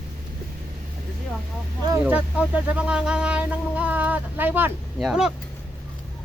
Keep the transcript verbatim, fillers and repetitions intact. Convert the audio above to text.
Yo, shout out dyan sa mga ngangain ng mga laiwan. Yan. Kulot.